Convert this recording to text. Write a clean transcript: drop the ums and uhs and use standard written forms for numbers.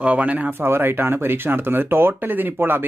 1.5 അവർ ആയിട്ടാണ് പരീക്ഷ നടത്തുന്നത്. ടോട്ടൽ ഇതിനിപ്പോൾ.